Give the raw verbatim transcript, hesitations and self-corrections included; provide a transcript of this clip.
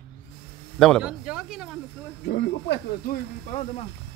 Démosle, pues. Yo, yo aquí nomás me subo. Yo en el mismo puesto estuve, ¿para dónde más?